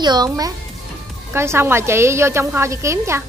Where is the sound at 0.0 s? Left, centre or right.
Centre.